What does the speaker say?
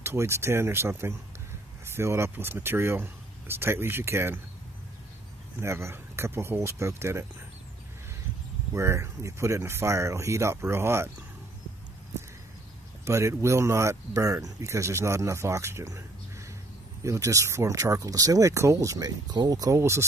Toyd's tin or something, fill it up with material as tightly as you can, and have a couple holes poked in it where you put it in the fire, it'll heat up real hot. But it will not burn because there's not enough oxygen. It'll just form charcoal the same way coal is made. Coal is the